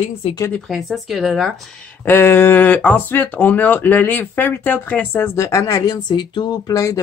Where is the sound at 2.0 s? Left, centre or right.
Left.